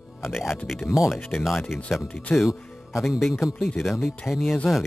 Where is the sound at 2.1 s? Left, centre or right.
Left.